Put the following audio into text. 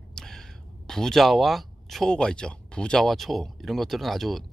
부자와 초호가 있죠. 부자와 초호 이런 것들은 아주